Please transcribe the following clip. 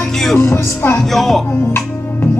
You. Yo.